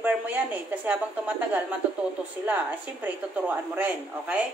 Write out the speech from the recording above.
Mo yan eh. Kasi habang tumatagal, matututo sila. Ay, siyempre, tuturuan mo rin. Okay?